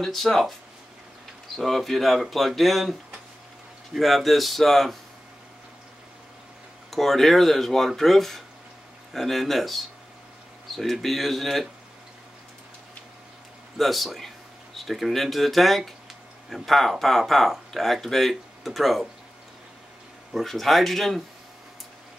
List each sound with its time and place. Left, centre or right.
0.0 s speech: centre
1.6 s speech: centre
6.9 s speech: centre
13.7 s speech: centre
20.3 s speech: centre